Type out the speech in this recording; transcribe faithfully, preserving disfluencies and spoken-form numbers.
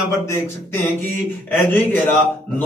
पर देख सकते हैं कि एजोइक एरा।